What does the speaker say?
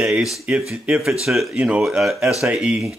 Days, if it's a, you know, a SAE.